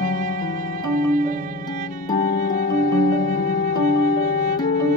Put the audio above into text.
(no speech)